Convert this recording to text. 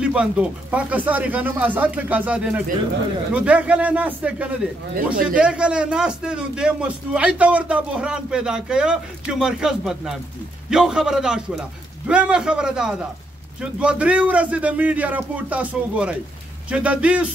بندو پاکه ساری غنم آزاد کړه که آزاد یې نه کړ؟ نو دی غلی ناست دی که نه دی؟ اوس چې دی غلی ناست دی، نو دی مصنوعي طور دا بحران پیدا کوي چې مرکز بدنام کړي. یو خبره دا شوله. دویمه خبره دا ده چې دوه درې ورځې د میډیا رپورټ تاسو وګورئ چې د دې.